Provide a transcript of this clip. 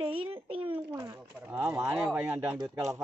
Deui ting mah. Ah, mana yang paling dangdut kalau.